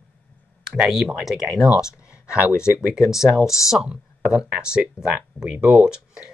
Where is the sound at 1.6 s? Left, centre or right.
Left.